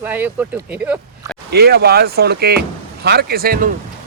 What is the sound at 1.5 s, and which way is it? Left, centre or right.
Speech, right.